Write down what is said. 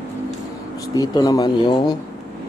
Tapos dito naman yung